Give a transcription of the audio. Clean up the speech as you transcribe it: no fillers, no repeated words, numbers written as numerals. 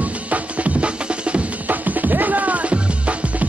Hang on.